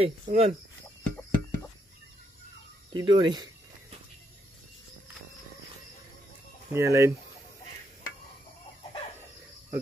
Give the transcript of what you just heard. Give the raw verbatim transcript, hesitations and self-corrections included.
Eh, bangun. Tidur ni. Ni yang lain.